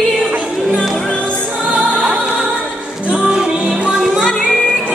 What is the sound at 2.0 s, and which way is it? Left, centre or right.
Music, right.